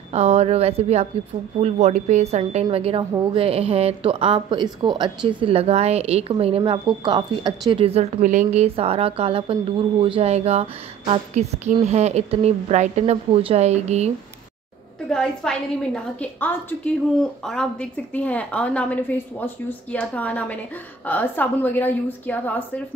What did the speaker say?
और वैसे भी आपकी फुल बॉडी पे सनटैन वगैरह हो गए हैं, तो आप इसको अच्छे से लगाएं। एक महीने में आपको काफ़ी अच्छे रिजल्ट मिलेंगे, सारा कालापन दूर हो जाएगा, आपकी स्किन है इतनी ब्राइटन अप हो जाएगी। तो गाइस फाइनली मैं नहा के आ चुकी हूँ और आप देख सकती हैं ना मैंने face wash use किया था, ना मैंने साबुन वगैरह यूज़ किया था, सिर्फ।